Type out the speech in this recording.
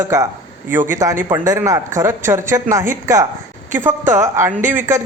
का? योगिता आणि पंढरीनाथ खरंच चर्चेत नाहीत का, की फक्त अंडी विकत?